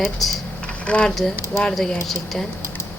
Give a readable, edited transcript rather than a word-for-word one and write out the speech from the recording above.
Evet. Vardı. Vardı gerçekten.